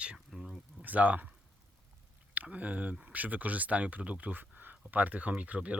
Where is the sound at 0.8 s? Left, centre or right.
Right.